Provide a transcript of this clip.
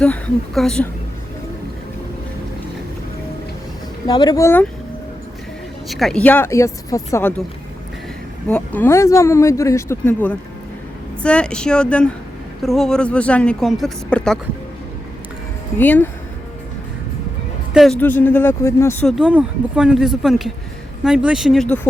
Вам покажу. Добре було? Чекай, я з фасаду. Бо ми з вами, мої дорогі, ж тут не були. Це ще один торгово-розважальний комплекс "Спартак". Він теж дуже недалеко від нашого дому, буквально дві зупинки. Найближче, ніж до.